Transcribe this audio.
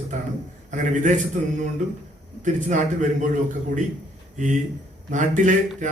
അങ്ങനെ വിദേശത്ത് നിന്നുകൊണ്ടും തിരിച്ച് നാട്ടിൽ വരുമ്പോഴും ഒക്കെ കൂടി ഈ നാട്ടിലെ